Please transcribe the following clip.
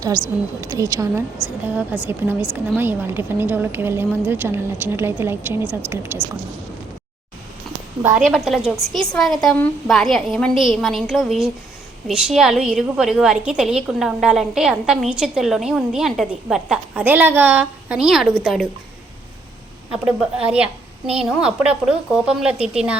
Stars 143 channel. సరదాగా కాసేపు నవ్వేసుకుందామా? ఇవాళ ఫన్నీ జోక్లోకి వెళ్ళే ముందు ఛానల్ నచ్చినట్లయితే లైక్ చేయండి, సబ్స్క్రైబ్ చేసుకోండి. భార్యాభర్తల జోక్స్కి స్వాగతం. భార్య, ఏమండి, మన ఇంట్లో విషయాలు ఇరుగు పొరుగు వారికి తెలియకుండా ఉండాలంటే అంతా మీ చేతుల్లోనే ఉంది అంటది. భర్త, అదేలాగా అని అడుగుతాడు. అప్పుడు భార్య, నేను అప్పుడప్పుడు కోపంలో తిట్టినా.